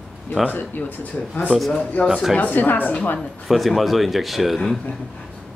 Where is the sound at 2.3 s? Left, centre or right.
Left.